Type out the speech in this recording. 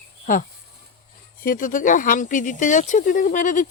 হ্যাঁ, সে তো তোকে হাম্পি দিতে যাচ্ছে, তুই তাকে মেরে দিচ্ছিস।